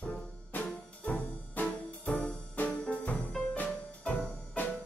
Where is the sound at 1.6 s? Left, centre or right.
Left.